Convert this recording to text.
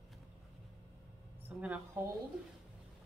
So I'm going to hold.